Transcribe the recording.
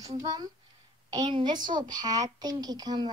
Of them. And this little pad thing can come